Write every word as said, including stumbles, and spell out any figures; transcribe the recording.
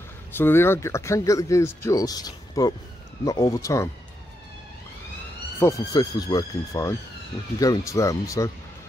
So they are, I can get the gears just, but not all the time. Fourth and fifth was working fine. We can go into them, so.